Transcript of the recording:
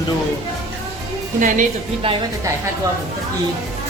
ดู พี่นายนี่จุดพี่นายว่าจะจ่ายค่าตัวผมสักที